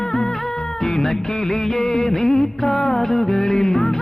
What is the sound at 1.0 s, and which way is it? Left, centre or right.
Music, centre.